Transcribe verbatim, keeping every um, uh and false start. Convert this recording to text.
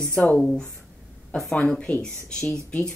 Resolve a final piece. She's beautiful.